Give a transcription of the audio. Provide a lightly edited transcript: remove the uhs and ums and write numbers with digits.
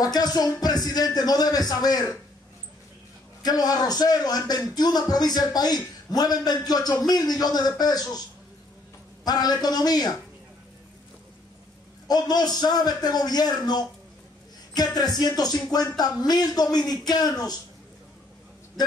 ¿Acaso un presidente no debe saber que los arroceros en 21 provincias del país mueven 28 mil millones de pesos para la economía? ¿O no sabe este gobierno que 350 mil dominicanos de